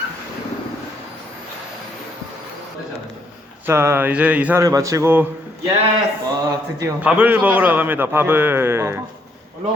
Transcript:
자, 이제 이사를 마치고 Yes. 와, 드디어. 밥을 먹으러 갑니다. 밥을.